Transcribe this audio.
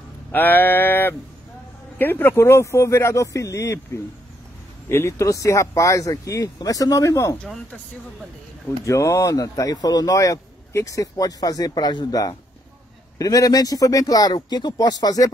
Quem me procurou foi o vereador Felipe. Ele trouxe esse rapaz aqui. Como é seu nome, irmão? Jonathan Silva Bandeira. O Jonathan. Aí falou: Noia, o que que você pode fazer para ajudar? Primeiramente, foi bem claro, o que que eu posso fazer?